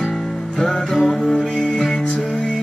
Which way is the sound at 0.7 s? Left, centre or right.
Centre.